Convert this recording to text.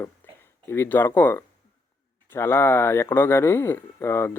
ఇవి దొరకవు చాలా ఎక్కడో కానీ.